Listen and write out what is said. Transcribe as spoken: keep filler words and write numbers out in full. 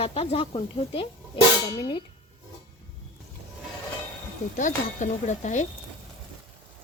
आता झाकून ठेवते एखादा मिनिट. तिथं झाकण उघडत आहे.